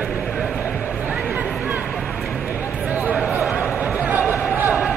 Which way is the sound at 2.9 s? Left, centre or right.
Right.